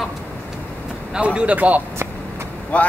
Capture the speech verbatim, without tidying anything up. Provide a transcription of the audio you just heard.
Now we do the ball. What?